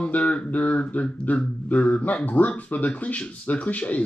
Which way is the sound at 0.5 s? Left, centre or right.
Left.